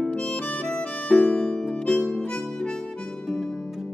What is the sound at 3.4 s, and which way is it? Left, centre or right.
Music, centre.